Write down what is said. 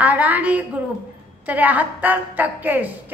Adani group 73%.